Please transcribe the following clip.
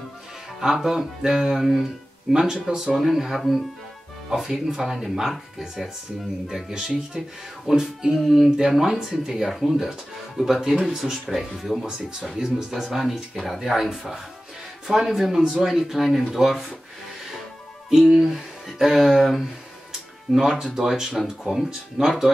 Aber manche Personen haben auf jeden Fall eine Marke gesetzt in der Geschichte und in der 19. Jahrhundert über Themen zu sprechen wie Homosexualismus, das war nicht gerade einfach. Vor allem, wenn man so ein kleines Dorf in Norddeutschland kommt.